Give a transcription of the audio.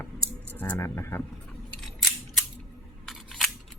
5 นัดนะครับ